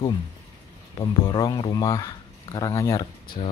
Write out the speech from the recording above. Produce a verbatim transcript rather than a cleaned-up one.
Pemborong rumah Karanganyar.